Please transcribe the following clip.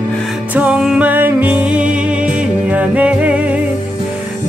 정말 미안해.